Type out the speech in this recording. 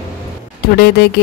Today they